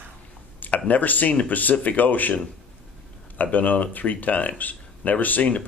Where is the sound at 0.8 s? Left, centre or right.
Left.